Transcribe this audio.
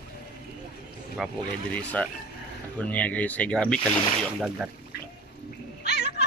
Gwapo kay diri sa Acuña guys, kay grabe kalimpyo ang dagat.